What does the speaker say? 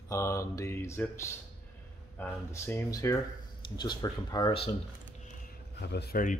On the zips and the seams here. And just for comparison, I have a fairly